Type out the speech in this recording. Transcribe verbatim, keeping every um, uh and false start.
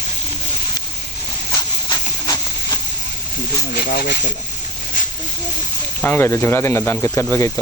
ভিডিওর মধ্যে পাও গেছিল। আমি গাইতে রাতে না ধান খেত কাটবে।